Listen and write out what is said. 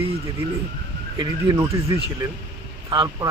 যেদিন ADDA notice দিয়েছিলেন, তারপর।